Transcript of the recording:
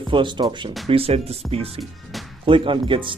First option, reset this PC. Click on get